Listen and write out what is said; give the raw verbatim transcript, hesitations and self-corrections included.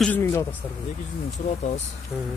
Жүз миң деп атасыздар. Эки жүз миң сурап атабыз.